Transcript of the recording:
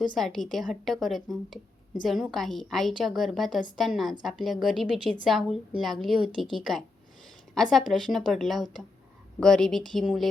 वस्तूसाठी ते हट्ट करत नव्हते. जणू काही आईच्या गर्भात असतानाच आपल्या गरिबीची चाहूल लागली होती की काय, असा प्रश्न पडला होता. गरिबीत ही मुले.